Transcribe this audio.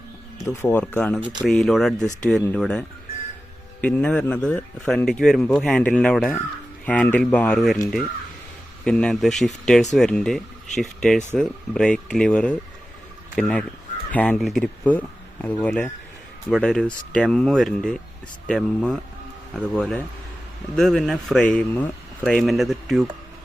ഇത് ഫോർക്കാണ്. ഇത് preload adjust വരുന്നുണ്ട് ഇവിടെ. പിന്നെ വരുന്നത് ഫ്രണ്ടിലേക്ക് വരുമ്പോൾ ഹാൻഡിലിന്റെ അവിടെ ഹാൻഡിൽ ബാർ വരുന്നുണ്ട്. പിന്നെ ഇത് ഷിഫ്റ്റേഴ്സ് വരുന്നുണ്ട്. Shifters, break liver, പിന്നെ ഹാൻഡിൽ ഗ്രിപ്പ്. അതുപോലെ ഇവിടെ ഒരു സ്റ്റെമ്മ് വരുന്നുണ്ട്, സ്റ്റെമ്മ്. അതുപോലെ ഇത് പിന്നെ ഫ്രെയിമിന്റെ ഇത് ട്യൂബ്.